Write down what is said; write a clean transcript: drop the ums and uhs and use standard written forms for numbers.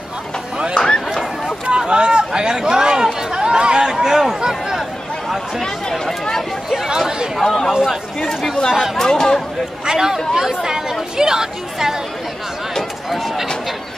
What? What? I gotta go. I gotta go. I'll text you. Here's the people that have no hope. I don't do sign language. You don't do sign language.